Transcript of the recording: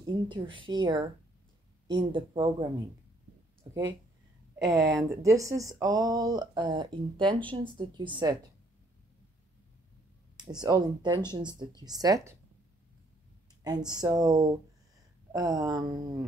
Interfere in the programming, okay? And this is all intentions that you set. It's all intentions that you set. And so